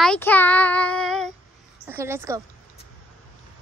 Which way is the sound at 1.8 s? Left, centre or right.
Centre.